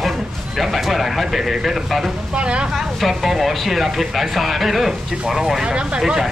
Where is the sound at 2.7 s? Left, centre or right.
Centre.